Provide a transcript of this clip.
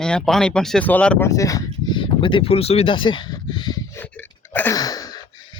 અહીંયા પાણી પણ છે, સોલાર પણ છે, બધી ફૂલ સુવિધા છે.